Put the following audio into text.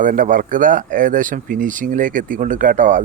അതിന്റെ വർക്ക് ഇതാ ഏകദേശം ഫിനിഷിങ്ങിലേക്ക് എത്തിക്കൊണ്ട് കേട്ടോ.